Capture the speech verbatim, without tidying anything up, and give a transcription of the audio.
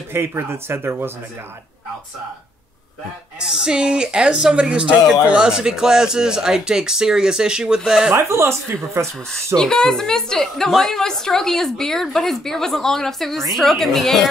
Paper that said there wasn't a god. Outside. See, as somebody who's taken Oh, I philosophy remember that, yeah. classes, I take serious issue with that. My philosophy professor was so You guys cool. missed it. The one was stroking his beard, but his beard wasn't long enough, so he was stroking the air.